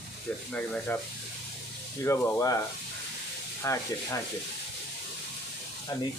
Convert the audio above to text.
7นะครับ ที่เขาบอกว่า5757อันนี้